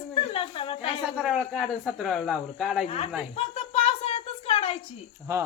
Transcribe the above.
लग्नाला काय 17 वेळा काढून 17 वेळा लावलं, काढायचीच नाही. फक्त पावसाळ्यातच काढायची. हा.